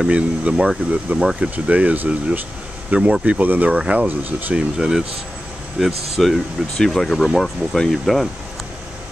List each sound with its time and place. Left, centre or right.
0.0 s speech: right
0.6 s speech: centre
4.1 s speech: right
4.6 s speech: centre